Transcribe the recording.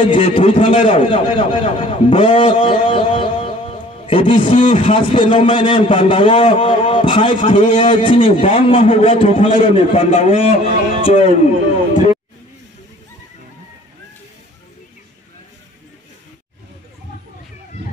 Je thwi thangnai rao bo ADC haste no mainai panda wo fight khe ye chini bangma houhgra thoi thanngnai rao ni panda wo chung.